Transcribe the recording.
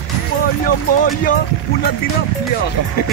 Maya, maya, una tilapia.